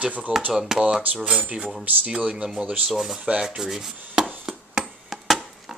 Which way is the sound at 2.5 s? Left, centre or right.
Centre.